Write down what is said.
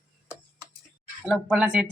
நல்லா உப்பெல்லாம் சேர்த்து.